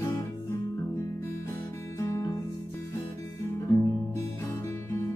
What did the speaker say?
(no speech)